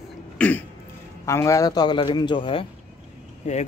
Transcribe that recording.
हम गया था तो अगला रिम जो है ये।